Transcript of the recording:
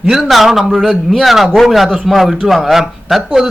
இருந்தாலும் நம்மளோட நீயா கோபிநாத்தை சும்மா விட்டுருவாங்க. தற்போது.